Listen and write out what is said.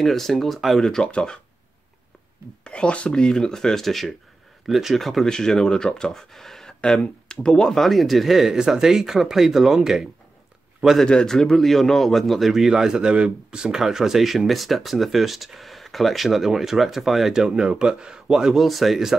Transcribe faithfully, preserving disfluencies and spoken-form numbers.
It as singles, I would have dropped off. Possibly even at the first issue. Literally a couple of issues in, I would have dropped off. Um, but what Valiant did here is that they kind of played the long game. Whether they deliberately or not, whether or not they realised that there were some characterization missteps in the first collection that they wanted to rectify, I don't know. But what I will say is that